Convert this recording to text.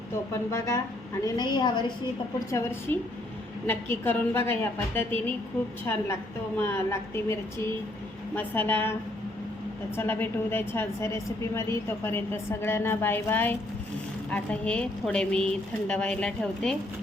तो पण बघा. आणि नाही ह्या वर्षी तर पुढच्या वर्षी नक्की करून बघा ह्या पद्धतीने, खूप छान लागतो लागते मिरची मसाला. तर चला, भेटू उद्या छानशा रेसिपीमध्ये. तोपर्यंत सगळ्यांना बाय बाय. आता हे थोडे मी थंड व्हायला ठेवते.